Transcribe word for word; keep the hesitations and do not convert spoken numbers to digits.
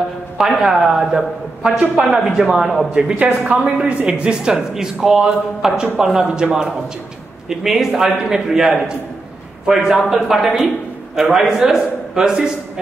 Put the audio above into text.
Pan, uh, the Paccuppanna Vijjamana object, which has come into its existence, is called Paccuppanna Vijjamana object. It means the ultimate reality. For example, Patavi arises, persists,